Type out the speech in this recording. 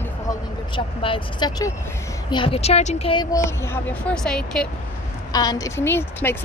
For holding your shopping bags, etc. You have your charging cable, you have your first aid kit, and if you need to make